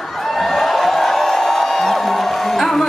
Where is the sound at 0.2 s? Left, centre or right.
Centre.